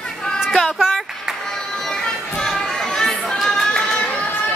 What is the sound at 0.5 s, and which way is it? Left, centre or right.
Speech, centre.